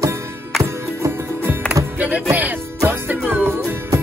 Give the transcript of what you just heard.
Gonna dance, bust a move.